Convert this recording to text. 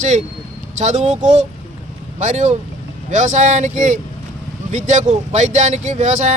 చదువుకు మరియు వ్యవసాయానికి, విద్యకు, వైద్యానికి, వ్యవసాయానికి.